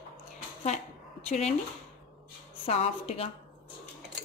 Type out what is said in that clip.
చూడండి సాఫ్ట్గా.